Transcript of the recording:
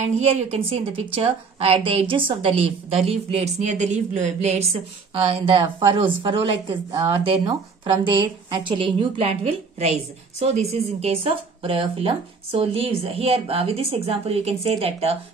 And here you can see in the picture at the edges of the leaf blades, near the leaf blades, in the furrows, furrow like are there, no? From there actually new plant will rise. So this is in case of Bryophyllum. So leaves here, with this example you can say that